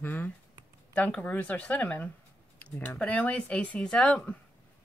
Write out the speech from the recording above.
Dunkaroos are cinnamon. Yeah. But anyways, AC's out.